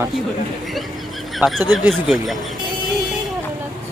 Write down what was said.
বাচ্চাদের ড্রেসই তো এগুলা। ভালো লাগছে।